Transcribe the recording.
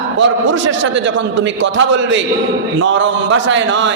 পর পুরুষের সাথে যখন তুমি কথা বলবে নরম ভাষায় নয়।